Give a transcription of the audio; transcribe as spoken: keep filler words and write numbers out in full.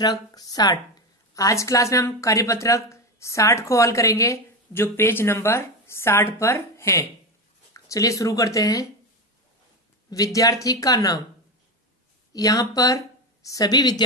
साठ। आज क्लास में हम कार्यपत्रक साठ को हल करेंगे जो पेज नंबर साठ पर है। चलिए शुरू करते हैं। विद्यार्थी का नाम, यहाँ पर सभी विद्यार्थी।